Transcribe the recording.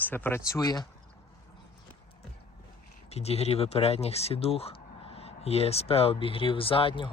Все працює. Підігріви передніх сідух, ЄСП, обігрів заднього.